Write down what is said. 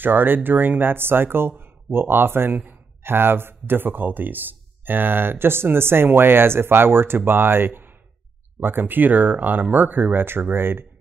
Started during that cycle will often have difficulties. And just in the same way as if I were to buy a computer on a Mercury retrograde,